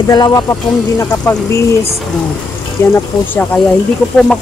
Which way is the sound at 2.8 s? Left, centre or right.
Centre.